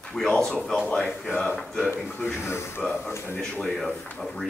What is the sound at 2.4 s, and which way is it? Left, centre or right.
Speech, left.